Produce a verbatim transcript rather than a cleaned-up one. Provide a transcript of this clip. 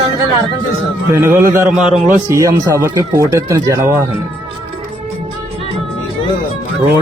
Penugollu ధర్మారంలో CM సభకి పోటెత్తిన జనవాహిని. Road.